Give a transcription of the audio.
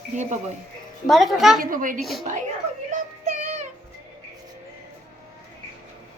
Dikit pa, boy. Balik na ka. Dikit pa, boy. Dikit pa. Ay, magilate.